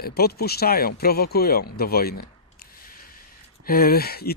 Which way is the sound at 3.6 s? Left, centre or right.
Left.